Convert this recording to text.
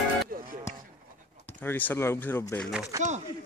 Guarda che sta là come bello.